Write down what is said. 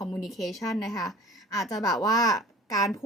Communication นะคะ อาจจะแบบว่าการ